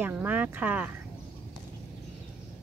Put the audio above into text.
อย่างมากค่ะ